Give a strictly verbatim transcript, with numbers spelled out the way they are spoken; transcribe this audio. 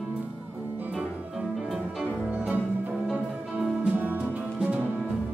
(no speech)